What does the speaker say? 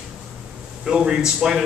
Bill Reed Spina.